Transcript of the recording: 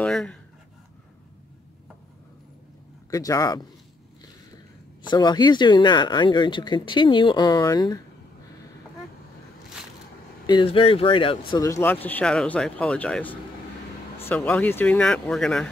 Good job. So while he's doing that, I'm going to continue on. It is very bright out, so there's lots of shadows. I apologize. So while he's doing that, we're gonna